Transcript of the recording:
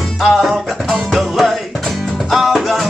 Auga, auga, lai, auga.